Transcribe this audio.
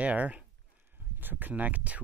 There to connect to.